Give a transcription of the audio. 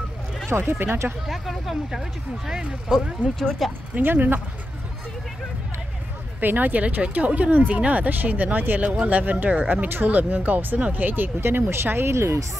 Rồi cái bên nó cho. Ôi, nó chưa chả, nó nhớ nữa nọ. Bên nó chỉ là trời chỗ cho nên gì nữa, tất nhiên là nó chỉ là lavender, I mean tulip ngân cầu xin nó khẽ chị cũng cho nên một sai lử.